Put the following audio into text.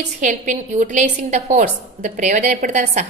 Help in utilising the force. ഇത് പ്രയോജനപ്പെടുത്താൻ.